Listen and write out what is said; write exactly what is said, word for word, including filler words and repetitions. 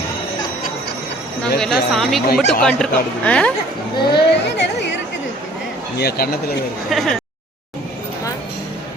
நாங்க எல்லாம் சாமி கும்பிட்டு உட்காந்துருக்கோம். நீ கன்னத்துல தான் இருக்கு.